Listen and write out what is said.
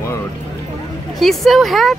He's so happy.